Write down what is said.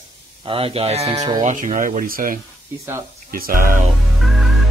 All right, guys. Thanks for watching. All right, what do you say? Peace out. Peace out.